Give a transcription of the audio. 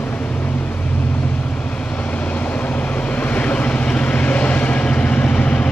(no speech)